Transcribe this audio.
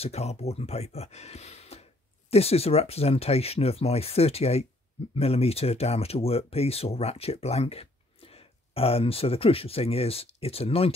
Of cardboard and paper. This is a representation of my 38mm diameter workpiece or ratchet blank. And so the crucial thing is it's a 90